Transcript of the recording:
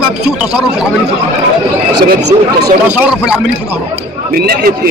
سوء تصرف العاملين في الأهرام. بسبب سوء التصرف. تصرف العاملين في الأهرام. من ناحية إيه؟